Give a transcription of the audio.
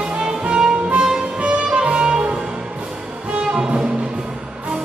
(no speech)